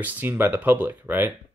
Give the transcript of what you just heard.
Seen by the public, right?